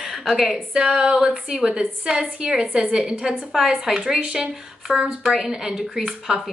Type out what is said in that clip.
Okay, so let's see what it says here. It says it intensifies hydration, firms, brighten, and decrease puffiness.